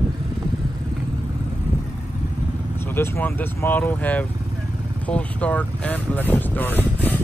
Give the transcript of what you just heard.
So this model have pull start and electric start.